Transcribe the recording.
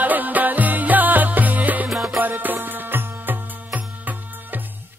برے یکے نہ پرکاں۔